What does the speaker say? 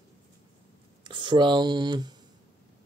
From.